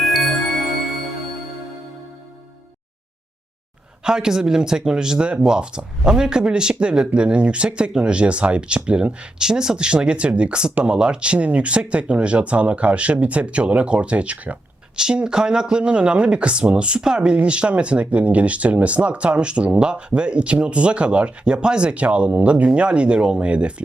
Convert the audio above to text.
Herkese Bilim Teknoloji'de bu hafta. Amerika Birleşik Devletleri'nin yüksek teknolojiye sahip çiplerin Çin'e satışına getirdiği kısıtlamalar Çin'in yüksek teknoloji atağına karşı bir tepki olarak ortaya çıkıyor. Çin kaynaklarının önemli bir kısmını süper bilgi işlem yeteneklerinin geliştirilmesine aktarmış durumda ve 2030'a kadar yapay zeka alanında dünya lideri olmayı hedefliyor.